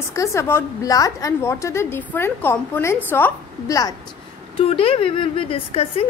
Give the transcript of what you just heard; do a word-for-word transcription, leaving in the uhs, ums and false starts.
Discuss about blood and what are the different components of blood. Today we will be discussing